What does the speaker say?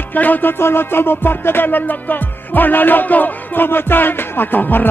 Que nosotros solo somos parte de los locos. Hola loco, ¿cómo están? Acá.